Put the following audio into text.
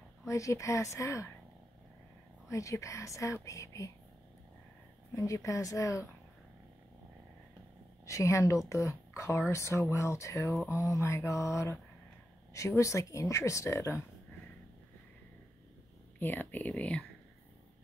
Why'd you pass out? Why'd you pass out, baby? Why'd you pass out? She handled the car so well, too. Oh my god. She was like interested. Yeah, baby.